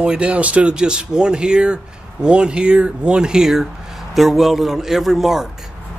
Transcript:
The way down, instead of just one here, one here, one here, they're welded on every mark.